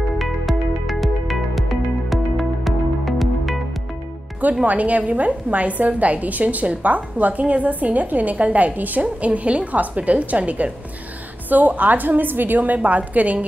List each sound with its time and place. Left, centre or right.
0.2 s music: centre
4.6 s a woman's voice: right